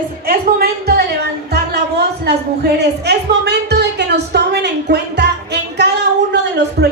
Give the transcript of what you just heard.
Es momento de levantar la voz las mujeres, es momento de que nos tomen en cuenta en cada uno de los proyectos.